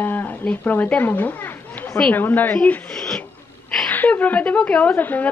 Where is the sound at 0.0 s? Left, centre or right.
Left.